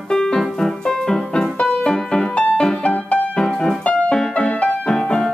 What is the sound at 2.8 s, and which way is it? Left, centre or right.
Music, left.